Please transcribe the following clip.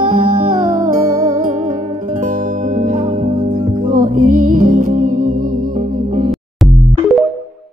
Hamutuk ho imi.